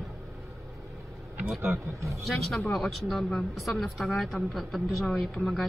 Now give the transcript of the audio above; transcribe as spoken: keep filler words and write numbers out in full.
Вот так вот, значит. Женщина была очень добрая, особенно вторая там подбежала ей помогать.